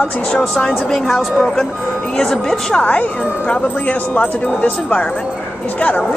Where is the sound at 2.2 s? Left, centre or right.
Centre.